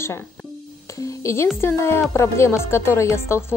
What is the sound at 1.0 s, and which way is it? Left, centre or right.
Music, left.